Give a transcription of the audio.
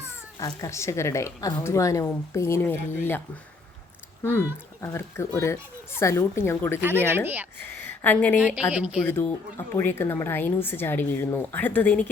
ആ കർഷകരുടെ അധ്വാനവും പെയിനും എല്ലാം അവർക്ക് ഒരു സല്യൂട്ട് ഞാൻ കൊടുക്കുകയാണ്. അങ്ങനെ അതും പുഴുതു. അപ്പോഴേക്കും നമ്മുടെ ഐനൂസ് ചാടി വീഴുന്നു. അടുത്തത് എനിക്ക്.